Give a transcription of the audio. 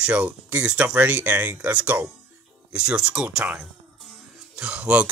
So get your stuff ready and let's go. It's your school time. Well,